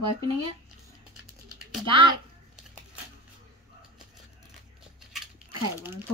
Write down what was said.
Opening it. Got it. Okay, let me pull.